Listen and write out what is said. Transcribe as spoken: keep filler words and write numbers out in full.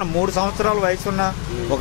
మూడు సంవత్సరాల వయసున్న ఒక.